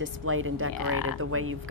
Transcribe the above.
Displayed and decorated the way you've